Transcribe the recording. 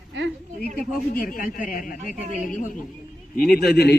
ಇತ್ತೆ ಹೋಗುದೇರು ಕಲ್ಪರೆ ಬೇಟೆ ಬೇಲೆಗೆ ಹೋಗಿ. ಇನಿತ ದಿನ.